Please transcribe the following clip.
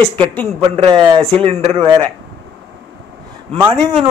Cutting பண்ற cylinder வேற. மனிதனுடைய.